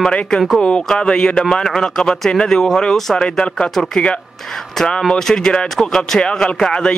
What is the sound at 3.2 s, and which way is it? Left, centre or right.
Speech, left.